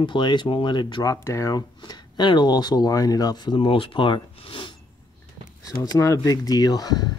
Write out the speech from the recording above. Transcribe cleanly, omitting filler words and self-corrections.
In place, won't let it drop down, and it'll also line it up for the most part. So it's not a big deal.